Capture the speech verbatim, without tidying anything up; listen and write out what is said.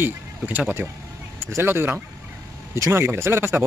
또 괜찮을 것 같아요. 그래서 샐러드랑 이제 주문한 게 이겁니다. 샐러드, 파스타 뭐.